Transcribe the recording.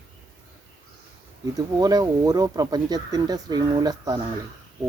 ഇതുപോലെ ഓരോ പ്രപഞ്ചത്തിന്റെ ശ്രീമൂലസ്ഥാനങ്ങളിൽ.